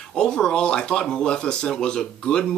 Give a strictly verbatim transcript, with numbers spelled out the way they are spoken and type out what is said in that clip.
Overall, I thought Maleficent was a good movie.